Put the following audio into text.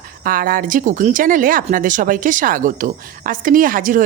আর জি cooking চ্যানেলে আপনাদের সবাইকে স্বাগত। আজকে নিয়ে হাজির।